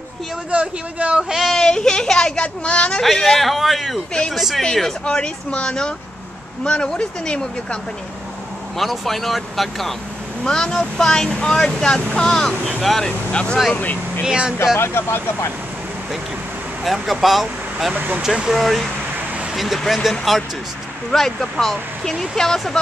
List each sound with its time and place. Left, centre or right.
0.5 s a man's voice: right
1.5 s speech: centre
3.0 s speech: centre
5.0 s speech: left
8.7 s speech: centre
10.4 s speech: centre
13.3 s speech: left
13.7 s speech: left
14.2 s a man's voice: right
14.8 s speech: left
16.8 s speech: centre
17.9 s speech: right
18.2 s speech: centre
18.5 s speech: centre